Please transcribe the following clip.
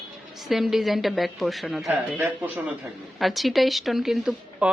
Same ডিজাইনটা back পোর্শনও থাকবে। Back পোর্শনও থাকবে। আর ছিটা স্টোন কিন্তু।